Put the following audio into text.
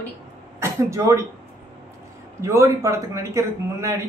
ஜோடி படத்துக்கு நடிக்கிறதுக்கு முன்னாடி.